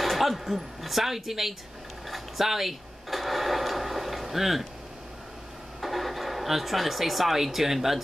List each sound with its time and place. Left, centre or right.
0.0 s speech: centre
2.0 s a sound: centre
5.8 s speech: centre